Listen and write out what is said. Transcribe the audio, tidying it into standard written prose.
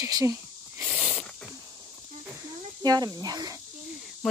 Шиг. Яар минь.